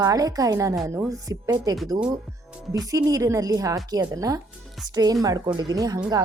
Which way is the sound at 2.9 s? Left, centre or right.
Right.